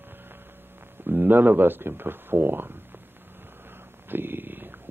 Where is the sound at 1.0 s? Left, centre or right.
Right.